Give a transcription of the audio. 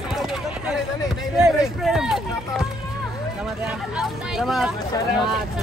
Salamat ya. Salamat. Salamat.